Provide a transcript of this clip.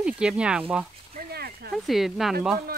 สิเก็บยากบ่ บ่ยากค่ะ มันสินั่นบ่